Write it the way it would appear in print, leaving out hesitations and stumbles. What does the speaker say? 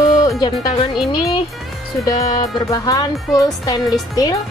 Jam tangan ini sudah berbahan full stainless steel.